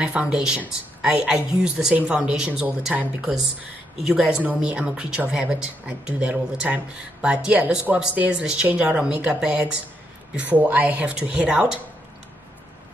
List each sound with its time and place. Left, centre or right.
0.0 s speech: centre
4.1 s speech: centre